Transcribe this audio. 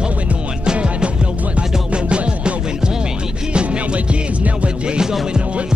Going on. I don't know what's going on. Too many kids nowadays going on.